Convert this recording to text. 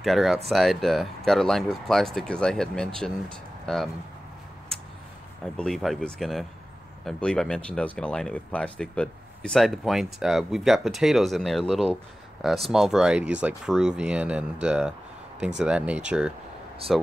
Got her outside, got her lined with plastic as I had mentioned. I believe I mentioned I was going to line it with plastic, but beside the point, we've got potatoes in there, little small varieties like Peruvian and things of that nature. So